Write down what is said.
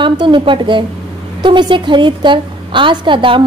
तो निपट गए, तुम इसे खरीद कर आज का दाम।